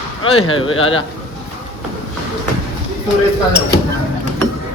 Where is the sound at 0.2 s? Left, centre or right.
Left.